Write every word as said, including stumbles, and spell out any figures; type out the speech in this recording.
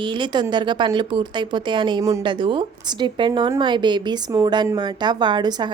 Daily తొందరగా పనులు పూర్తయిపోతాయి అని ఏమి ఉండదు. It's depend on my baby's mood అనమాట. వాడు సహ.